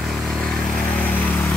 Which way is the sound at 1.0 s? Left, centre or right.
Left.